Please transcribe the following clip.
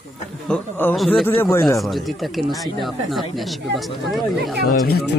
আসলে একটি কথা আছে, যদি থাকে নসিবে আপনা আপনি আসিবে, বাস্তবতা তাই। আল্লাহ চাইলে।